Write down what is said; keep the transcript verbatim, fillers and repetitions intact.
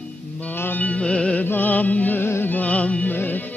Mamme, mamme, mamme.